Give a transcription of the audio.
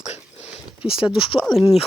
Після дощу, але мені.